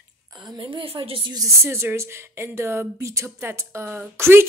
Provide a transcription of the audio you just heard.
Maybe if I just use the scissors and beat up that creature.